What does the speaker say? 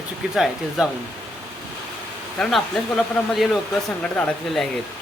चुकीचं आहे ते जाऊन, कारण आपल्याच कोल्हापुरामध्ये लोक संकटात अडकलेले आहेत.